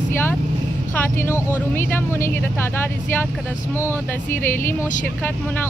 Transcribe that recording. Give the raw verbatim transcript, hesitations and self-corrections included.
زیاد خاطینو اور امیدم مونی که د تعداد زیاد که از مو د زی rally مو شرکت مونه.